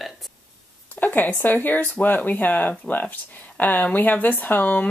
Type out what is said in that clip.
Okay, so here's what we have left. We have this home.